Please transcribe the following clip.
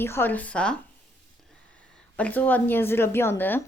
Horsa. Bardzo ładnie zrobiony.